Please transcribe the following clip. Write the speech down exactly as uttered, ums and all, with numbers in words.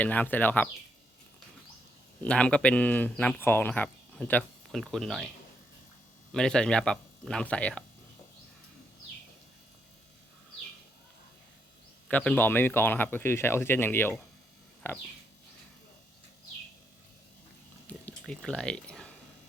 น้ำเสร็จแล้วครับ น้ำก็เป็นน้ำคลองนะครับ มันจะขุ่นๆหน่อย ไม่ได้ใส่น้ำยาปรับน้ำใสครับ ก็เป็นบ่อไม่มีกรองนะครับ ก็คือใช้ออกซิเจนอย่างเดียว ครับ ใกล้ๆ